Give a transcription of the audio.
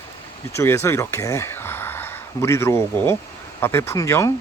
이쪽에서 이렇게 물이 들어오고 앞에 풍경.